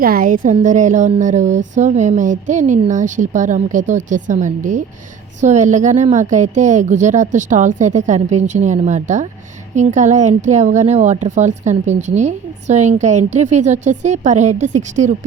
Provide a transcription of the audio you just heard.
Guys, అందరూ ఎలా ఉన్నారు? సో మేమైతే నిన్న శిల్పారాంకి అయితే వచ్చేసామండి. సో వెళ్ళగానే మాకైతే గుజరాత్ స్టాల్స్ అయితే కనిపించినాయి అనమాట. ఇంకా అలా ఎంట్రీ అవ్వగానే వాటర్ ఫాల్స్ కనిపించినాయి. సో ఇంకా ఎంట్రీ ఫీజు వచ్చేసి per head 60 rupees.